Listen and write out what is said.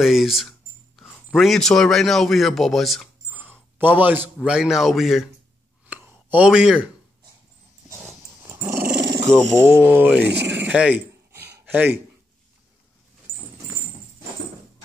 Bring your toy right now over here, Bubba's. Bubba's right now over here. Over here. Good boys. Hey. Hey.